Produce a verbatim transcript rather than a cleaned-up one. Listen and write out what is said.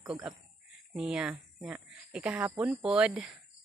Kog up niya. Nya. Ikahapon pod.